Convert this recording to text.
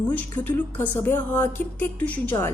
Kötülük kasabaya hakim tek düşünce haline.